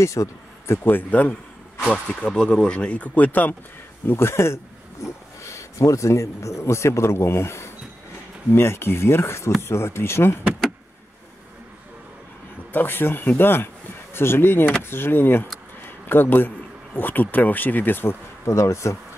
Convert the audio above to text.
Здесь вот такой, да, пластик облагороженный. И какой там, ну-ка, смотрится совсем по-другому. Мягкий верх, тут все отлично. Вот так все. Да, к сожалению, как бы, ух, тут прям вообще пипец продавливается.